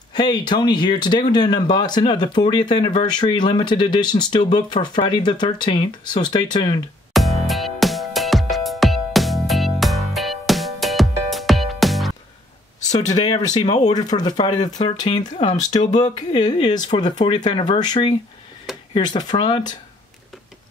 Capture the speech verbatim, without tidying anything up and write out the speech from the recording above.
Hey, Tony here. Today we're doing an unboxing of the fortieth anniversary limited edition steelbook for Friday the thirteenth, so stay tuned. So today I received my order for the Friday the thirteenth um, steelbook. It is for the fortieth anniversary. Here's the front.